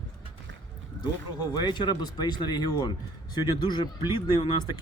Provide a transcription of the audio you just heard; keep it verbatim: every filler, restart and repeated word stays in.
Доброго вечора, безпечний регіон. Сьогодні дуже плідний у нас такий.